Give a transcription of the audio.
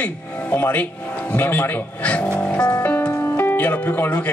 O marì, mio marì. Io ero più con lui che